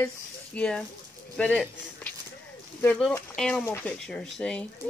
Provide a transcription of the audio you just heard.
Yeah, but it's their little animal picture, see?